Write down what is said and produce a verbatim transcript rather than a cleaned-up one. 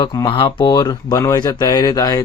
महापौर बनवायच्या तयारीत आहेत.